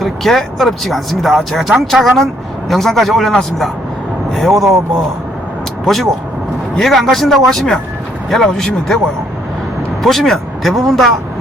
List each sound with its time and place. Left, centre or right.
0.0 s speech: centre
5.8 s speech: centre
10.0 s speech: centre